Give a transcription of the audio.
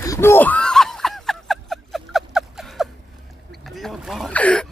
No! Dio porco.